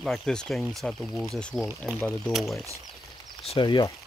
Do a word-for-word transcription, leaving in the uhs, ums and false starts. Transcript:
Like this going inside the walls as well and by the doorways. So yeah.